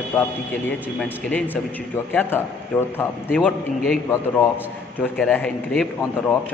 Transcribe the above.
प्राप्ति के लिए, अचीवमेंट्स के लिए इन सभी चीज़ों का क्या था, जरूरत था। They were engraved on the rocks, जो कह रहा है engraved on the rocks.